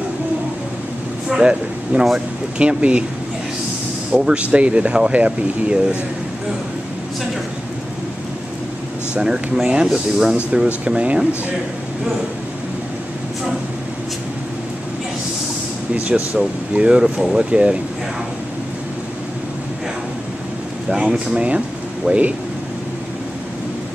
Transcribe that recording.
That, you know, it can't be overstated how happy he is. Center. Center command as he runs through his commands. He's just so beautiful. Look at him. Down. Down command. Wait.